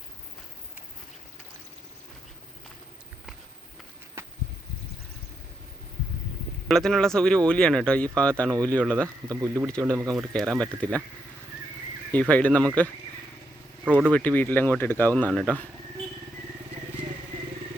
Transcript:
വെള്ളത്തിനുള്ള സൗകര്യം ഓലിയാണ് കേട്ടോ. ഈ ഭാഗത്താണ് ഓലിയുള്ളത്. മൊത്തം പുല്ല് പിടിച്ചുകൊണ്ട് നമുക്ക് അങ്ങോട്ട് കയറാൻ പറ്റത്തില്ല. ഈ സൈഡ് നമുക്ക് റോഡ് വെട്ടി വീട്ടിലങ്ങോട്ട് എടുക്കാവുന്നതാണ് കേട്ടോ.